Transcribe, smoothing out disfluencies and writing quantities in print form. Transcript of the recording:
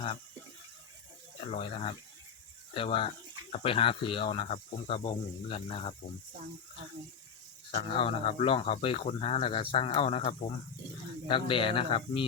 ครับ อร่อยนะครับ แต่ว่าเอาไปหาซื้อเอานะครับ ผมก็บ่หูเงินนะครับ ผม สั่งเขา สั่งเอานะครับลองเขาไปค้นหาแล้วก็สั่งเอานะครับ ผม ดักแด้นะครับมี